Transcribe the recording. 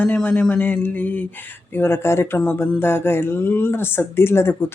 ಮನೆ ಮನೆ ಮನೆಯಲ್ಲಿ ಇವರ ಕಾರ್ಯಕ್ರಮ ಬಂದಾಗ ಎಲ್ಲರೂ ಸದ್ದಿಲ್ಲದೆ ಕೂತು.